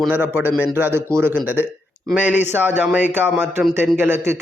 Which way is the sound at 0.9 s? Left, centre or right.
Right.